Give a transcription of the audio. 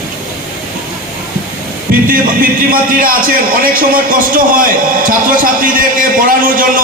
পিতৃমাতৃরা আছেন, অনেক সময় কষ্ট হয় ছাত্রছাত্রীদেরকে পড়ানোর জন্য।